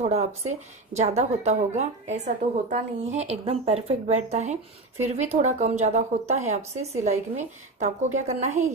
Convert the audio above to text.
थोड़ा आपसे ज़्यादा होता होगा, ऐसा तो होता नहीं है, एकदम परफेक्ट बैठता है, फिर भी थोड़ा कम ज़्यादा होता है आपसे सिलाई में। तो आपको क्या करना है,